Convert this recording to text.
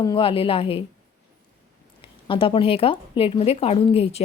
रंग आलेला आहे. आता आपण हे एका प्लेटमध्ये काढून घ्यायचे.